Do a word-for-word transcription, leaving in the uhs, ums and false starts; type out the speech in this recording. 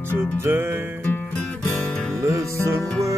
Today. Listen.